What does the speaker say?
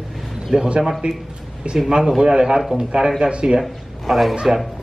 De José Martí, y sin más los voy a dejar con Karen García para iniciar.